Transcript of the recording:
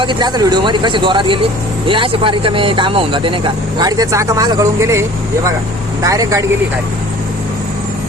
बघितले असेल व्हिडिओ मध्ये कसे जोरात गेली. हे असे फार रिकामे काम होऊन जाते नाही का. गाडीचे चाक मागं गळून गेले. हे बघा, डायरेक्ट गाडी गेली खाली.